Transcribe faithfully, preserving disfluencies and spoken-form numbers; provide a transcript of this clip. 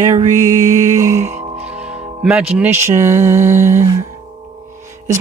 Imagination is.